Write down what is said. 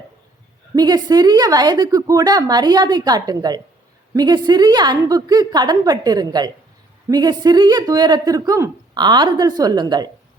மிக சிறிய வயதுக்கு கூட மரியாதை காட்டுங்கள். மிக சிறிய அன்புக்கு கடன்பட்டிருங்கள். மிக சிறிய துயரத்திற்கும் ஆறுதல் சொல்லுங்கள்.